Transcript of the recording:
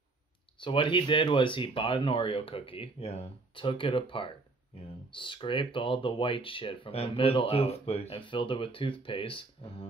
So what he did was he bought an Oreo cookie. Yeah. Took it apart. Yeah. Scraped all the white shit from the middle out and filled it with toothpaste.